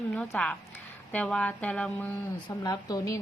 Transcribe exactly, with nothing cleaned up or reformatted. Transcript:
เนาะจ้ะแต่ว่าแต่ละมือสำหรับตัวนี้